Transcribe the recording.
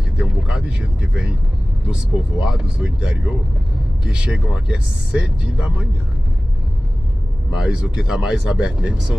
Que tem um bocado de gente que vem dos povoados do interior, que chegam aqui é cedinho da manhã. Mas o que está mais aberto mesmo são